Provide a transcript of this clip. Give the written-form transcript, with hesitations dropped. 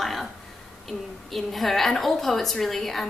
In her, and all poets really, and